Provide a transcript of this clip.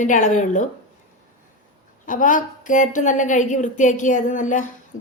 അളവേ ഉള്ളൂ. അപ്പോൾ ക്യാരറ്റ് നല്ല കഴുകി വൃത്തിയാക്കി അത് നല്ല.